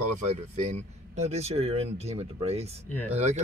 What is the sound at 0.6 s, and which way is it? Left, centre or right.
Speech, right.